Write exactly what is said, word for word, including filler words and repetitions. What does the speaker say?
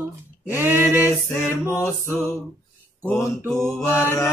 Eres hermoso con tu barra.